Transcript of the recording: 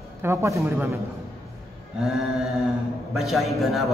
Abakwate muli bameka? Bakyayigga.